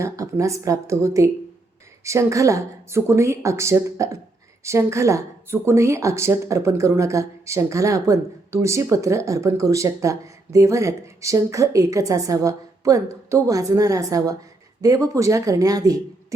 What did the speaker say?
आपणास प्राप्त होते. शंखाला चुकूनही अक्षत अर्पण करू नका. शंखाला आपण तुळशीपत्र अर्पण करू शकता. देव्हाऱ्यात शंख एकच असावा, पण तो वाजणारा असावा. देवपूजा करण्याआधी.